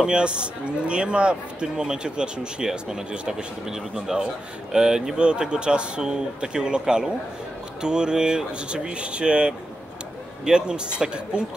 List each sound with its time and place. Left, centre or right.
0.0 s speech: centre